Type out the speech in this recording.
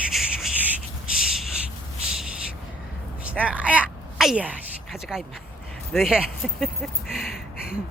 아야, 아야, 가져가 임마. 너해.